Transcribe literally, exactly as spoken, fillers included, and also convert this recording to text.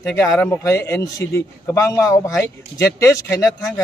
Theke আরম্ভ khlai N C D kwbangma obo hai je test khaina thangkha.